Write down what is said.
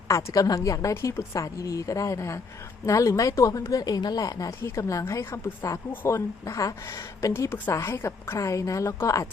อาจจะกำลังอยากได้ที่ปรึกษาดีๆก็ได้นะคะนะหรือไม่ตัวเพื่อนๆเองนั่นแหละนะที่กำลังให้คำปรึกษาผู้คนนะคะ เป็นที่ปรึกษาให้กับใครนะแล้วก็อาจ